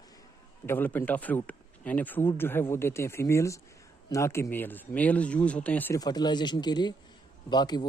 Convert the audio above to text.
Development of fruit, यानी fruit जो है वो देते हैं फीमेल्स, ना कि mails. Mails use होते हैं सिर्फ फर्टिलाइजेशन के लिए, बाकी वो।